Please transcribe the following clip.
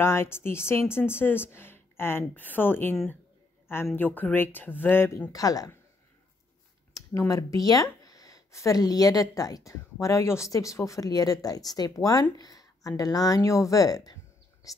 Write these sentences and fill in your correct verb in color. Nommer B, verlede tyd. What are your steps for verlede tyd? Step 1, underline your verb.